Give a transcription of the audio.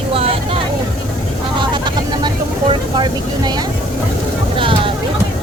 Diwata. Oh. Nakakatakam naman tong pork barbecue na yan. Grabe.